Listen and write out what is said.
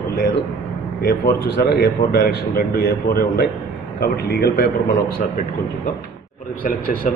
లేదు. A4 చూసారా, A4 direction రెండు A4 ఉన్నాయి. కాబట్టి లీగల్ పేపర్ మనం ఒకసారి పెట్టుకుని చూద్దాం. సెలెక్ట్ చేశాను.